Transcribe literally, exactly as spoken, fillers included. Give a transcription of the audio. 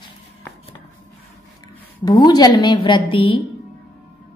भूजल में वृद्धि।